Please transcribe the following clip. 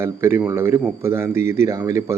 താല്പര്യമുള്ളവർ 30-ാം തീയതി രാവിലെ.